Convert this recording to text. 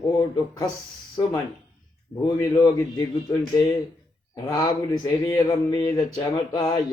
పోటు కస్సుమని భూమిలోకి దిగుతుంటే రాముడి శరీరం మీద చెమట.